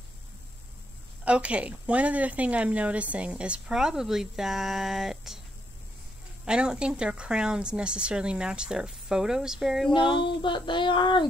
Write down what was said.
Okay, one other thing I'm noticing is probably that I don't think their crowns necessarily match their photos very well. No, but they are